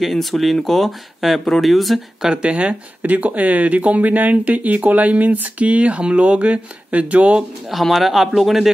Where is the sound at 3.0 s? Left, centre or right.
Right.